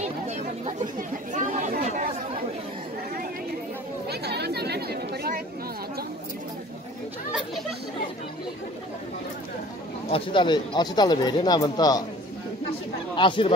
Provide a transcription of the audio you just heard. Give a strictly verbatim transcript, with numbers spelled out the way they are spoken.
असिताले असिताले भेटेन भने त आशीर्वाद।